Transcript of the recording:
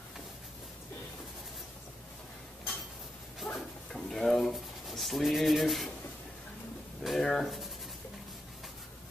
Come down the sleeve, there.